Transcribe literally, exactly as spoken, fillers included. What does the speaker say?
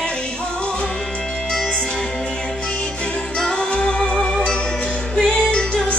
Home, it's not where he belongs. Windows.